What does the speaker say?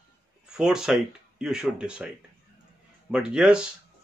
foresight, you should decide. But yes,